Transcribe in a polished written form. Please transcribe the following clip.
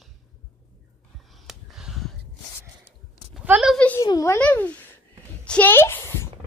Funnelfish is one of Chase.